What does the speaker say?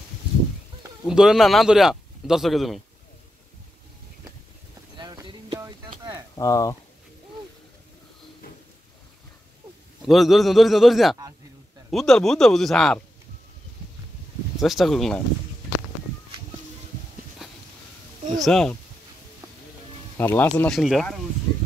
ধরে না, না ধরিয়া দর্শকে তুমি। হ্যাঁ, ধরিস না, ধরিস না, ধরিস না। উদ্ধার উদ্ধার বুঝি স্যার, চেষ্টা করুন না। দেখছ আর লাস্ট না শুনলে।